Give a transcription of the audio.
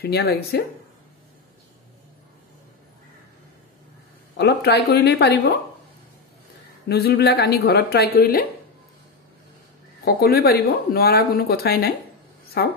ধুনীয়া লাগিছে। অলপ ট্ৰাই কৰিলেই পাৰিব। নজুলবিলাক আনি ঘৰত ট্ৰাই কৰিলে সকলোৱে পাৰিব, নোৱাৰা কোনো কথাই নাই। চাওক।